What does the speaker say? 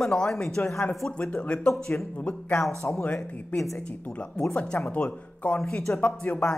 Mà nói mình chơi 20 phút với tựa game tốc chiến với mức cao 60 ấy, thì pin sẽ chỉ tụt là 4% mà thôi. Còn khi chơi PUBG Mobile.